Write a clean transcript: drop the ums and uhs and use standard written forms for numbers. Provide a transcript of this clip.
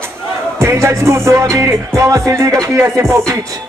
Quem já escutou a Miri, calma, se liga que é sem palpite.